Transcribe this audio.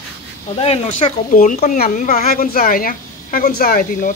Ở đây nó sẽ có 4 con ngắn và hai con dài nhá. Hai con dài thì nó.